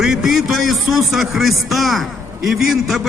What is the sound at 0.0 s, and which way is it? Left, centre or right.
A man's voice, centre.